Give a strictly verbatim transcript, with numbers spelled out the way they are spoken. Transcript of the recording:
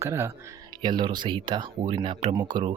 ಎಲ್ಲರೂ ಸಹಿತ ಊರಿನ ಪ್ರಮುಖರು.